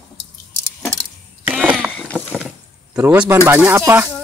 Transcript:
Terus bahan-bahannya apa?